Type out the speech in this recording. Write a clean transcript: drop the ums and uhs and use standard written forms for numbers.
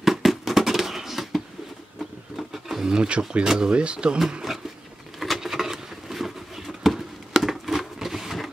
Con mucho cuidado esto.